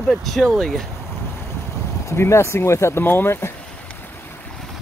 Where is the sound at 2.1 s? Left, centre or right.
Left.